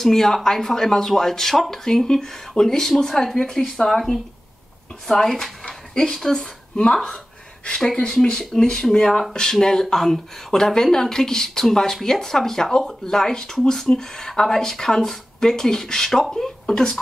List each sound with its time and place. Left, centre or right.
0.0 s speech: centre
5.7 s a sound: left
6.1 s speech: centre
9.9 s speech: centre